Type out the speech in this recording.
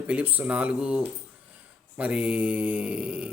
Philips 4, మరి.